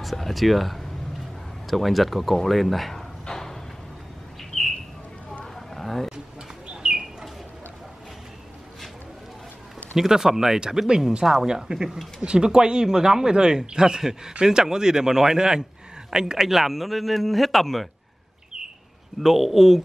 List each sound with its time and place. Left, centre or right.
0.0 s a man's voice: centre
3.3 s a sound: centre
5.8 s vehicle: centre
6.7 s bird: centre
9.9 s speech: centre
16.4 s a man's voice: centre
19.2 s a man's voice: centre